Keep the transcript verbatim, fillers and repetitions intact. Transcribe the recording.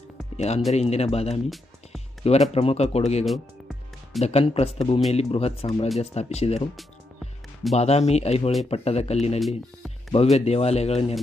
ಅಂದರೆ ಇಂದಿನ ಬಾದಾಮಿ. ಇವರ ಪ್ರಮುಖ ಕೊಡುಗೆಗಳು: ದಖನ್ ಪ್ರಸ್ಥಭೂಮಿಯಲ್ಲಿ ಬೃಹತ್ ಸಾಮ್ರಾಜ್ಯ ಸ್ಥಾಪಿಸಿದರು. ಬಾದಾಮಿ, ಐಹೊಳೆ, ಪಟ್ಟದಕಲ್ಲಿನಲ್ಲಿ ಭವ್ಯ ದೇವಾಲಯಗಳ ನಿರ್ಮಾಣ.